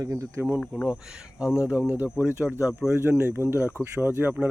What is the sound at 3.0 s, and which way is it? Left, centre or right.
Speech, right.